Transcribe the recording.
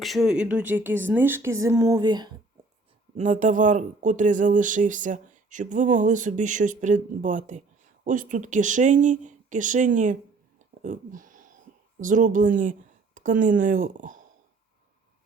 Якщо йдуть якісь знижки зимові на товар, котрий залишився, щоб ви могли собі щось придбати. Ось тут кишені зроблені тканиною.